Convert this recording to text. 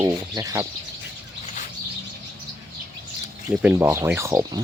นะครับ นี่เป็นบ่อหอยขม